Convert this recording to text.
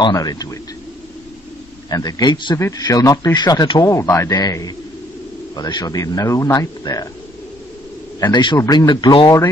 Honor into it. And the gates of it shall not be shut at all by day, for there shall be no night there. And they shall bring the glory